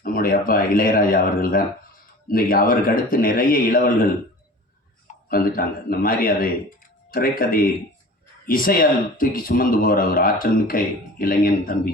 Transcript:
நம்முடைய அப்பா இளையராஜா அவர்கள் தான். இன்றைக்கி அவருக்கு அடுத்து நிறைய இளவல்கள் வந்துட்டாங்க. இந்த மாதிரி அது திரைக்கதை இசையால் தூக்கி சுமந்து போகிற ஒரு ஆற்றல் மிக்க இளைஞன் தம்பி.